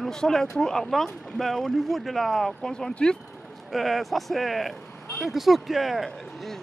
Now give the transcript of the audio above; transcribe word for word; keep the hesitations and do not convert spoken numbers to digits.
Le soleil est trop ardent, mais au niveau de la conjonctive, euh, ça c'est quelque chose qui est.